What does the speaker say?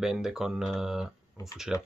Bende con un fucile a